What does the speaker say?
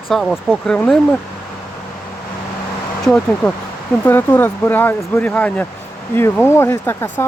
Само з покривними. Чотенько. Температура зберігання і вологість така сама.